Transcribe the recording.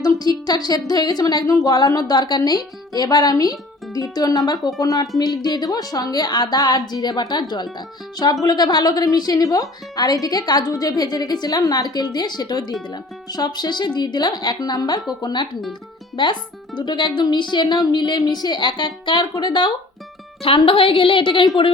একদম ঠিকঠাক সেদ্ধ হয়ে গেছে, মানে একদম গলানোর দরকার নেই। এবার আমি দ্বিতীয় number coconut milk দিয়ে দেবো, সঙ্গে আদা আর জিরে বাটার জলটা। সবগুলোকে ভালো করে মিশিয়ে নিব। আর এদিকে কাজু যে ভেজে রেখেছিলাম নারকেল দিয়ে, সেটাও দিয়ে দিলাম। সব শেষে দিয়ে দিলাম 1 number coconut milk. ব্যাস, দুটোকে একদম মিশিয়ে নাও, মিলে মিশিয়ে একাকার করে দাও। ঠান্ডা হয়ে গেলে এটাকে আমি